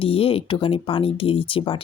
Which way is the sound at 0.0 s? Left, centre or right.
Left.